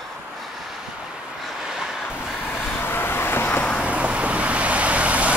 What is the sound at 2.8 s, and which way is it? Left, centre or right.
Vehicle, left.